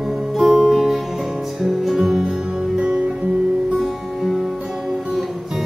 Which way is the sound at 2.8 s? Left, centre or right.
Right.